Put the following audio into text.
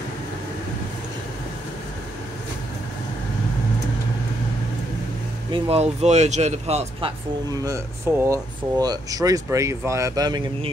Meanwhile, Voyager departs platform 4 for Shrewsbury via Birmingham New